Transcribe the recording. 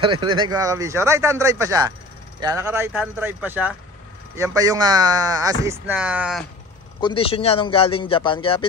Naririnig mga kabisyo. Right hand drive pa siya. Yan, naka right hand drive pa siya. Yan pa yung as is na condition niya nung galing Japan. Kaya